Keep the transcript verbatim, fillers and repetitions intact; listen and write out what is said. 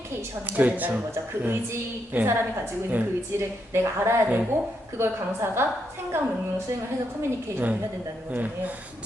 커뮤니케이션 해야 그렇죠. 된다는 거죠. 그 예. 예. 의지, 그 사람이 가지고 있는 예. 그 의지를 내가 알아야 예. 되고 그걸 강사가 생각, 명령, 수행을 해서 커뮤니케이션을 예. 해야 된다는 거잖아요.